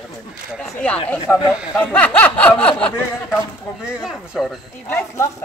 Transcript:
Ja, even. Gaan we proberen te verzorgen. Je blijft lachen.